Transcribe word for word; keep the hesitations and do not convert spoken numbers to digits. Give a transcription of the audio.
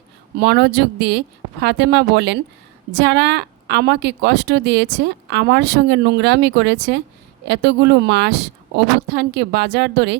মনোযোগ দিয়ে ফাতেমা বলেন, যারা আমাকে কষ্ট দিয়েছে, আমার সঙ্গে নোংরামি করেছে, এতগুলো মাস অভ্যুত্থানকে বাজার দরে।